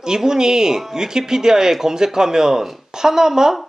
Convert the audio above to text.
이분이 위키피디아에 검색하면 파나마?